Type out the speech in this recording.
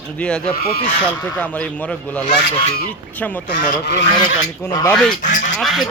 2025 সাল থেকে আমার এই মোরগগুলো লাগতেছে, ইচ্ছা মতো মোরগ। এই মোরগ আমি কোনোভাবেই আটকে।